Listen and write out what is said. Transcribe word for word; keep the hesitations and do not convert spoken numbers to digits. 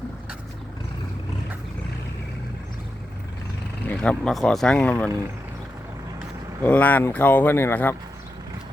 นี่ครับ มาขอสั่งมัน ร้านเขาเพื่อนนี่แหละครับ